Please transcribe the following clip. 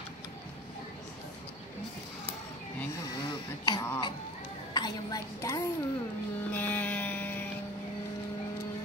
Kangaroo, good job. I am done.